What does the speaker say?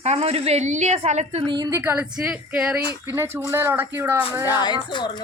കാരണം ഒരു വലിയ സ്ഥലത്ത് നീന്തി കളിച്ച് കയറി പിന്നെ ചൂണ്ടയിൽ ഉടക്കി ഇവിടെ വന്നത്. ആയുസ് കുറഞ്ഞു.